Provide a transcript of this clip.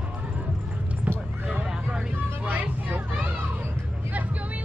Let's go.